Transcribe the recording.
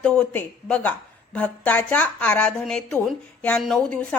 होते. बघा, भक्ताच्या आराधनेतून या 9 दिवसा.